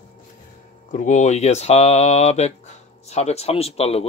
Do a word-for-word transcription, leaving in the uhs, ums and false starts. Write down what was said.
그리고 이게 사백, 사백삼십 달러고요.